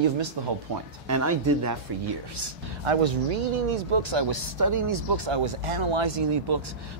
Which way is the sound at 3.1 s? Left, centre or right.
Right.